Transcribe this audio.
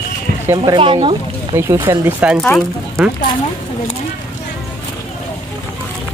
Siyempre may social distancing. Hmm? Magkano? Sa ganyan?